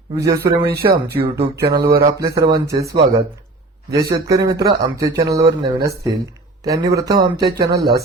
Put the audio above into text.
विजय सूर्यवंशी आमच्या यूट्यूब चॅनलवर आपले सर्वांचे स्वागत. जे शेतकरी मित्र आमच्या चॅनलवर नवीन असतील, त्यांनी प्रथम आमच्या चॅनलला.